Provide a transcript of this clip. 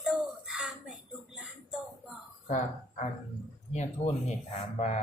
โตถามให้ลูกหลานโตบ่ ครับ อันเฮียโทนให้ถามว่า